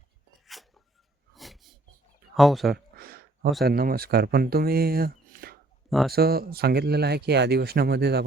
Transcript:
हो सर. हो सर, नमस्कार. पण तुम्ही असं सांगितलेलं आहे की अधिवेशनामध्येच आपण.